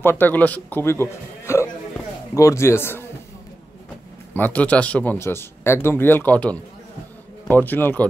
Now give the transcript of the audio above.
দোপাট্টাগুলো খুবই গর্জিয়াস, মাত্র 450, একদম real cotton, original cotton.